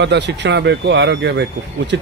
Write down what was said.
ಶಿಕ್ಷಣ ಬೇಕು, ಆರೋಗ್ಯ ಬೇಕು, ಉಚಿತ.